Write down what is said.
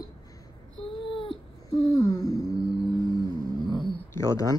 You all done?